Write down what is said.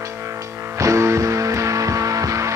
(no speech)